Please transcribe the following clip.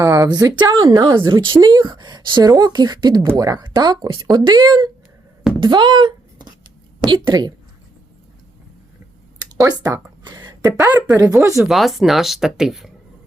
Взуття на зручних широких підборах. Так, ось один, два і три. Ось так. Тепер перевожу вас на штатив.